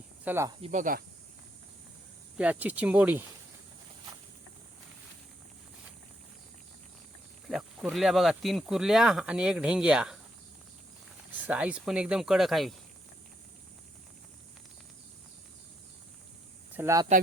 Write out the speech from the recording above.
चला, ही बघा, ही आजची चिंबोडी. त्या कुर्ल्या बघा, तीन कुर्ल्या आणि एक ढेंग्या. साईज पण एकदम कडक आहे. चला आता.